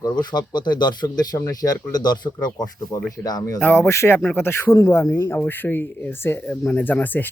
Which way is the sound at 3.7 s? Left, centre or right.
Left.